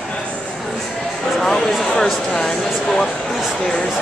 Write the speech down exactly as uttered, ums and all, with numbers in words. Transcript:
It's always the first time. Let's go up these stairs.